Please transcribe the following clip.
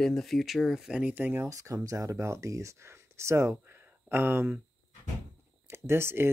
In the future if anything else comes out about these. So, this is.